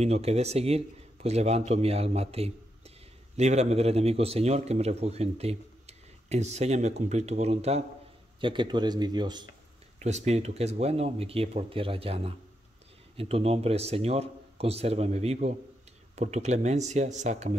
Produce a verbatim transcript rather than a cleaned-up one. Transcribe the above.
Que he de seguir, pues levanto mi alma a ti. Líbrame del enemigo, Señor, que me refugio en ti. Enséñame a cumplir tu voluntad, ya que tú eres mi Dios. Tu espíritu, que es bueno, me guíe por tierra llana. En tu nombre, Señor, consérvame vivo. Por tu clemencia, sácame.